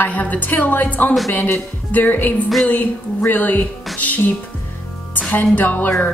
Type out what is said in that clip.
I have the taillights on the Bandit. They're a really, really cheap $10.